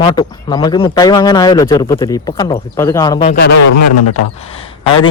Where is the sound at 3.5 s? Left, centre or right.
Left.